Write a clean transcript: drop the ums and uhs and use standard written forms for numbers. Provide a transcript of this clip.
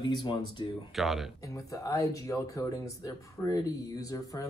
These ones do. Got it. And with the IAGL coatings, they're pretty user-friendly.